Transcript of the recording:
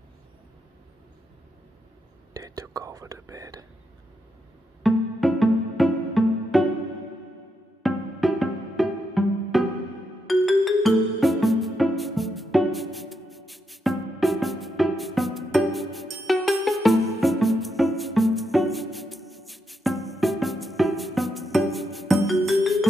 They took over the bed.